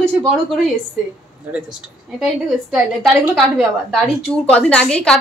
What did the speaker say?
সে বড় করেই এসছে। এটাই তো স্টাইল। দাড়িগুলো কাটবে আবার, দাড়ি চুল কদিন আগেই।